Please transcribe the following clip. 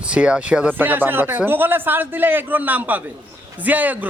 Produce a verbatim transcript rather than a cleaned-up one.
ছিয়াশি হাজার টাকা দাম রাখছেন। গুগলে সার্চ দিলে এগ্রোর নাম পাবে, জিয়া এগ্রো।